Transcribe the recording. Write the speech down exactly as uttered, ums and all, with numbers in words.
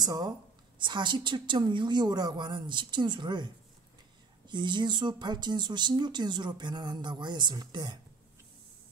그래서 사십칠 점 육이오라고 하는 십진수를 이진수, 팔진수, 십육진수로 변환한다고 하였을 때.